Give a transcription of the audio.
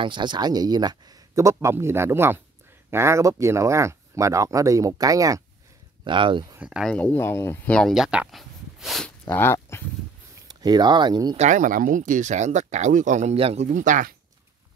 Xả xả nhị gì nè, cái búp bông gì nè đúng không? Cái búp gì nè ăn mà đọt nó đi một cái nha. Ăn ngủ ngon ngon giấc à. Đó. Thì đó là những cái mà Nam muốn chia sẻ đến tất cả quý con nông dân của chúng ta.